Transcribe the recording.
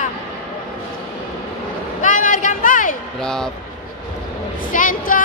Vai Morgan, vai! Bravo. Sento.